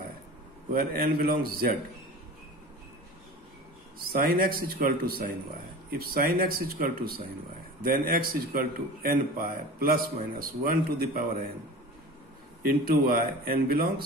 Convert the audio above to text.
Where n belongs Z. Sin x is equal to sin y. If sin x is equal to sin y, then x is equal to n pi plus minus 1 to the power n into y, n belongs.